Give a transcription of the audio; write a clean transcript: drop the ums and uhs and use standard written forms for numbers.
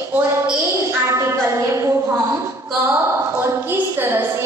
और an article है वो हम कब और किस तरह से।